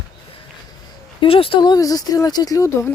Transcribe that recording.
І вже в столові зустріла тіть Люду. Вона